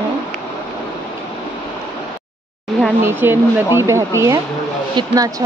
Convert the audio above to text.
यहाँ नीचे नदी बहती है, कितना अच्छा।